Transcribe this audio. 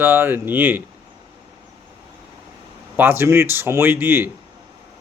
নিয়ে 5 মিনিট সময় দিয়ে।